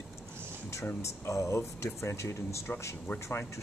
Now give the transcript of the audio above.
In terms of differentiated instruction, we're trying to